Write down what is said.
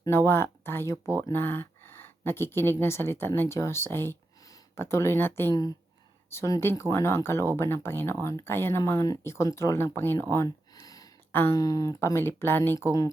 Nawa tayo po na nakikinig ng salita ng Diyos ay patuloy nating sundin kung ano ang kalooban ng Panginoon. Kaya naman i-control ng Panginoon ang family planning kung